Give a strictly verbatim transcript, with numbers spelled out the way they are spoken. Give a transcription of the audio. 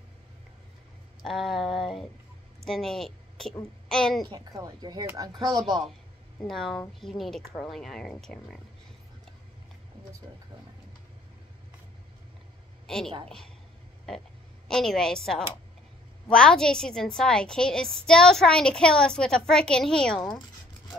Uh, then they and can't curl it. Your hair's uncurlable. No, you need a curling iron, Cameron. It goes with a curling iron. Anyway, uh, anyway, so while J C's inside, Kate is still trying to kill us with a freaking heel.